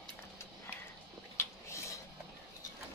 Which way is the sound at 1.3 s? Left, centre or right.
Left.